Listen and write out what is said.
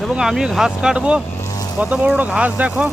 এবং আমি ঘাস কাটবো। কত বড় বড় ঘাস দেখো।